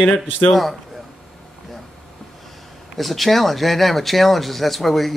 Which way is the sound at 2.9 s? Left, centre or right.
Centre.